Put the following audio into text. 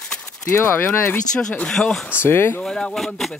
Tío, había una de bichos y luego, ¿Sí? Luego era agua con.